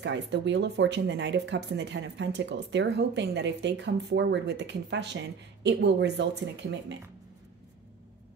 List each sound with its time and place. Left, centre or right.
0.0 s speech: right